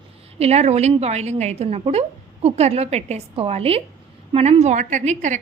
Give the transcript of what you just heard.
ఇలా rolling boiling అవుతున్నప్పుడు కుక్కర్లో పెట్టేసుకోవాలి. మనం వాటర్ని కరెక్ట్.